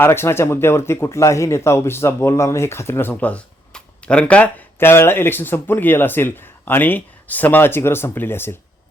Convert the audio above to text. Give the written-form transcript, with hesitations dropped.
आरक्षणाच्या मुद्द्यावरती कुठलाही नेता ओबीसीचा बोलणार नाही हे खात्रीनं सांगतो आज. कारण का, त्यावेळेला इलेक्शन संपून गेलं असेल आणि समाजाची गरज संपलेली असेल.